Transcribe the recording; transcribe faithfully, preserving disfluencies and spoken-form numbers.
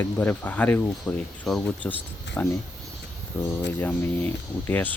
একবারে পাহাড়ের উপরে সর্বোচ্চ স্থানে। তো এই যে আমি উঠে।